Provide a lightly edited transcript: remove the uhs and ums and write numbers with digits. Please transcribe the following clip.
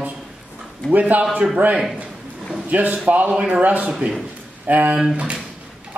Without your brain, just following a recipe. And